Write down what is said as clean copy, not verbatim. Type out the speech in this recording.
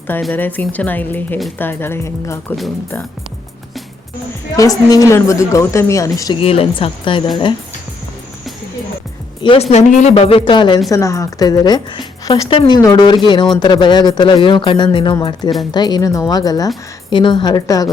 ಇದ್ದಾರೆ. ಸಿಂಚನ ಇಲ್ಲಿ ಹೇಳ್ತಾ ಇದ್ದಾಳೆ ಹೆಂಗೆ ಹಾಕೋದು ಅಂತ. ಎಸ್, ನೀವು ಇಲ್ಲಿ ನೋಡ್ಬೋದು, ಗೌತಮಿ ಅನುಶ್ರೀಗೆ ಲೆನ್ಸ್ ಹಾಕ್ತಾ ಇದ್ದಾಳೆ. ಎಸ್, ನನಗೆ ಇಲ್ಲಿ ಭವ್ಯಕ್ಕ ಲೆನ್ಸನ್ನು ಹಾಕ್ತಾ ಇದ್ದಾರೆ. ಫಸ್ಟ್ ಟೈಮ್ ನೀವು ನೋಡೋರಿಗೆ ಏನೋ ಒಂಥರ ಭಯ ಆಗುತ್ತಲ್ಲ, ಏನೋ ಕಣ್ಣನ್ನು ಏನೋ ಮಾಡ್ತೀರಂತ. ಏನೂ ನೋವಾಗಲ್ಲ, ಏನೋ ಹರ್ಟ್.